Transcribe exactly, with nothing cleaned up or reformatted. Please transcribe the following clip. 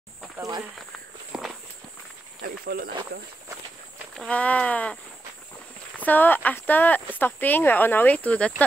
Bottom one. I we followed the uncle. Ah. So after stopping, we're on our way to the third.